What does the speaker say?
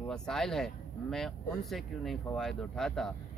वसाइल है, मैं उनसे क्यों नहीं फ़वाइद उठाता।